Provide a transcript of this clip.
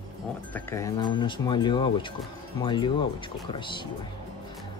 Вот такая она у нас малявочка. Малявочка красивая.